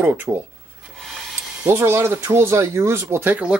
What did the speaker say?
Tool. Those are a lot of the tools I use. We'll take a look.